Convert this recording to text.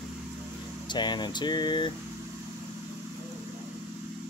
Tan interior.